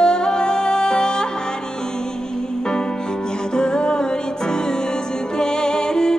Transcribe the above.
に宿り続ける。